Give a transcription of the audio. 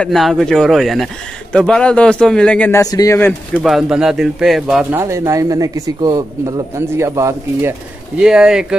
ना कुछ और हो जाना। तो बहरहाल दोस्तों, मिलेंगे नेक्स्ट वीडियो में। कि बंदा दिल पे बात ना ले, ना ही मैंने किसी को मतलब तंजिया बात की है। ये है एक।